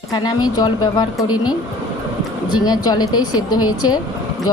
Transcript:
এখানে আমি জল ব্যবহার করিনি, ঝিঙের জলেতেই সেদ্ধ হয়েছে।